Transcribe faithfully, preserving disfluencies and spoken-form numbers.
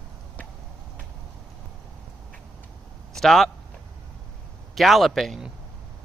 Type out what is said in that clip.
Stop. Galloping.